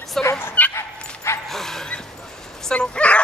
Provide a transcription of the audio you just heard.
Stallon. Stallon.